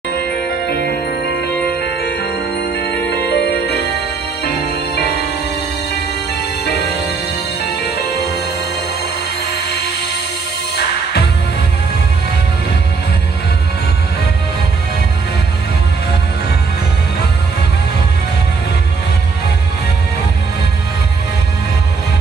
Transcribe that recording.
(no speech)